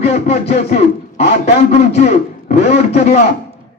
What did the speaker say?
ఏర్పాటు చేసి ఆ ట్యాంకు నుంచి రేవడిచెర్ల.